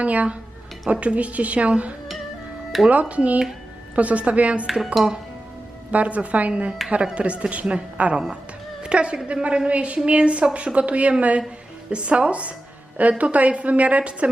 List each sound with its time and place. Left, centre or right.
0.0 s a woman's voice: right
4.6 s dishes: centre
5.9 s a woman's voice: right